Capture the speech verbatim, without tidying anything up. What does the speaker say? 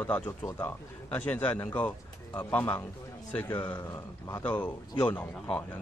到就做到。那现在能够呃帮忙这个麻豆柚农哈，能。